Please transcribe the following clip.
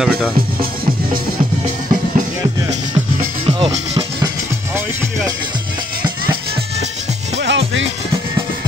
बेटा। आओ। आओ, एक ही जगह। आओ सही।